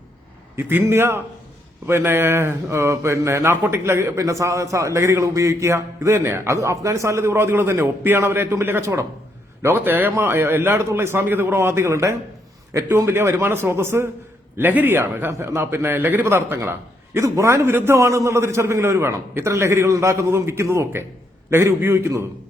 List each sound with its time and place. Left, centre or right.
0.5 s a man's voice: right